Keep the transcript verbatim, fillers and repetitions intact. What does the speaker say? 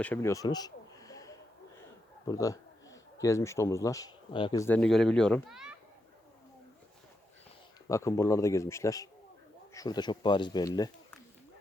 Ulaşabiliyorsunuz. Burada gezmiş domuzlar. Ayak izlerini görebiliyorum. Bakın buralarda gezmişler. Şurada çok bariz belli.